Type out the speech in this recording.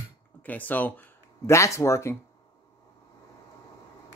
Okay, so that's working.